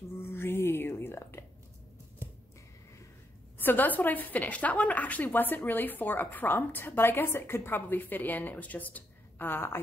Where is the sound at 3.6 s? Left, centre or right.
Left.